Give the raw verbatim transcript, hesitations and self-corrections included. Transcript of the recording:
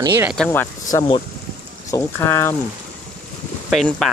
นี้แหละจังหวัดสมุทรสงคราม เป็นป่า